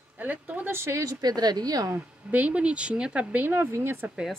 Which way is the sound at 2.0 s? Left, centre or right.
Right.